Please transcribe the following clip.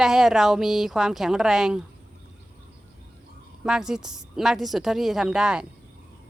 ให้เรามีความแข็งแรง มากที่สุดเท่าที่จะทำได้